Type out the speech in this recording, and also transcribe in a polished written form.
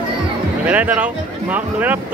No hubiera dado, no hubiera.